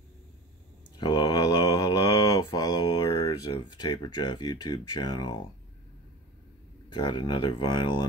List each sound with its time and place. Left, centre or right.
0.9 s mantra: centre
6.9 s speech: centre